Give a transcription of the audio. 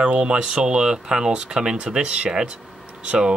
All my solar panels come into this shed, so